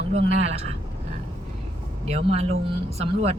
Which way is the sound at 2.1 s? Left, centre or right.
Right.